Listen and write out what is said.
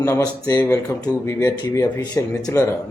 నమస్తే, welcome to BVR TV official. మిత్రులారా,